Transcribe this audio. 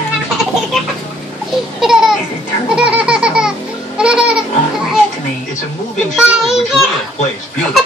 His eternal life was so rich to me. It's a moving story which Leo plays beautifully.